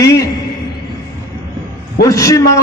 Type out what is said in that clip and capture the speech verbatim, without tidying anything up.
Paschimbangla.